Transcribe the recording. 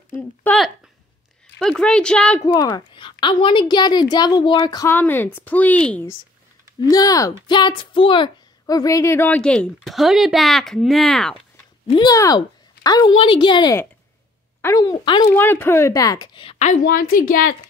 But Gray Jaguar, I want to get a Devil War comments, please. No, that's for a rated R game. Put it back now. No, I don't want to get it. I don't want to put it back. I want to get